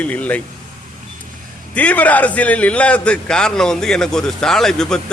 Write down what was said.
இல்லை. தீவிர அரசியலில் இல்லாததுக்கு காரணம் வந்து எனக்கு ஒரு சாலை விபத்து.